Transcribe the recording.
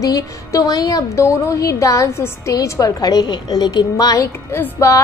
दी, तो वहीं अब दोनों ही डांस स्टेज पर खड़े हैं, लेकिन माइक इस बार।